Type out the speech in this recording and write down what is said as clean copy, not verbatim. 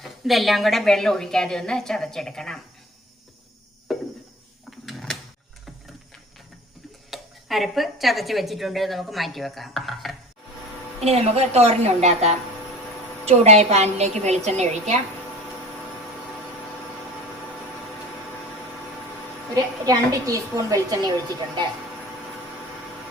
ഇതെല്ലാം കൂടെ വെള്ളം ഒഴിക്കാതെ ഒന്ന് ചതച്ചെടുക്കണം. അരപ്പ് ചതച്ച് വെച്ചിട്ടുണ്ട്, നമുക്ക് മാറ്റി വെക്കാം. ഇനി നമുക്ക് തോരനുണ്ടാക്കാം. ചൂടായ പാനിലേക്ക് വെളിച്ചെണ്ണ ഒഴിക്കാം. ഒരു 2 ടീസ്പൂൺ വെളിച്ചെണ്ണ ഒഴിച്ചിട്ടുണ്ട്.